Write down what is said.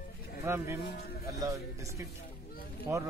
Kumram Bheem Adilabad district 4.